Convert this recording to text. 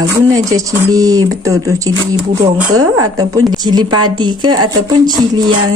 Guna je cili betul tu, cili burung ke ataupun cili padi ke ataupun cili yang